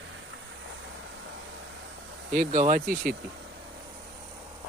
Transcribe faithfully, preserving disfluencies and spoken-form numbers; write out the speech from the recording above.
हे गव्हाची शेती.